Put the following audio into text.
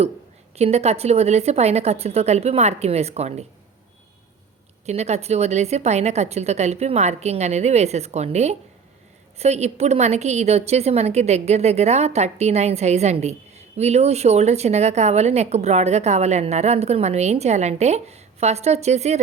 కింద ఖర్చులు వదిలేసి పైన ఖర్చులతో కలిపి మార్కింగ్ వేసుకోండి. కింద ఖర్చులు వదిలేసి పైన ఖర్చులతో కలిపి మార్కింగ్ అనేది వేసేసుకోండి. సో ఇప్పుడు మనకి ఇది వచ్చేసి మనకి దగ్గర దగ్గర 39 సైజ్ అండి. వీళ్ళు షోల్డర్ చిన్నగా కావాలి, నెక్ బ్రాడ్గా కావాలి అన్నారు. అందుకని మనం ఏం చేయాలంటే ఫస్ట్ వచ్చేసి